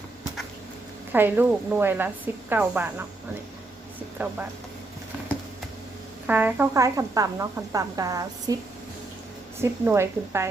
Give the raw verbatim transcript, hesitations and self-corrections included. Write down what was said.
ไข่ลูกหน่วยละสิบเก้าบาทเนาะอันนี้สิบเก้าบาท ขายเข้าขายขั้นต่ำเนาะขั้นต่ำกับสิบ สิบหน่วยขึ้นไป